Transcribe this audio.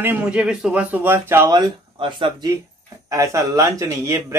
मुझे भी सुबह सुबह चावल और सब्जी, ऐसा लंच नहीं, ये।